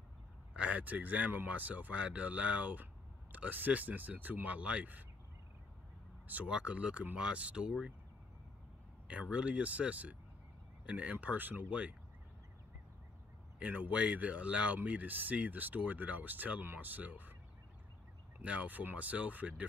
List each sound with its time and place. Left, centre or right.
0.6 s speech: centre
6.2 s speech: centre
9.0 s speech: centre
13.6 s speech: centre
18.4 s speech: centre